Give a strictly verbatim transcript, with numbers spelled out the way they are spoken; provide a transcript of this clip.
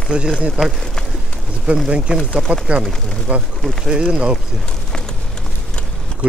Coś jest nie tak z bębenkiem, z zapadkami. To chyba, kurczę, jedyna opcja.